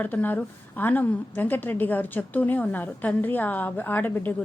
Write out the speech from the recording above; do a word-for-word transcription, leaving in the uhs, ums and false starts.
మాట్లాడుతున్నారు? ఆనం వెంకటరెడ్డి గారు చెప్తూనే ఉన్నారు. తండ్రి ఆ ఆడబిడ్డ.